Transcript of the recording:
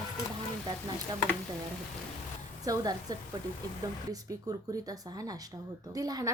5 ते 10 मिनिटात नाश्ता बनवून तयार होतो. चवदार, चटपटीत, एकदम क्रिस्पी, कुरकुरीत असा हा नाश्ता होतो. ते लहान.